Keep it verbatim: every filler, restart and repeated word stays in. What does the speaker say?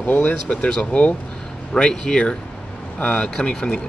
Hole is, but there's a hole right here uh, coming from the